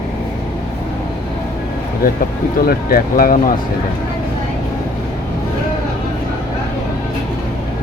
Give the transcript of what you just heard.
এটা একটা পিতলের ট্যাগ লাগানো আছে এটা।